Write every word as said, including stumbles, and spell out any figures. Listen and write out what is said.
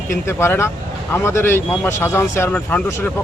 কিনতে পারে না। আমাদের এই মোহাম্মদ শাহজাহান চেয়ারম্যান ফাউন্ডেশনের পক্ষ।